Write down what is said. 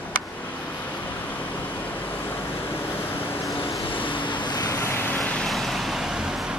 (no speech)